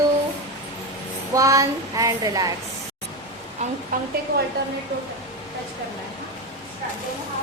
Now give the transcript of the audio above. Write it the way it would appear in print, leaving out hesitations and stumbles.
2, 1 and relax. अंगठे को alternate touch करना है। दोनों हाथ।